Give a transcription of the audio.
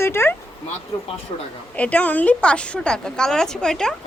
এটার মাত্র 500 টাকা। এটা অনলি 500 টাকা। কালার আছে কয়টা?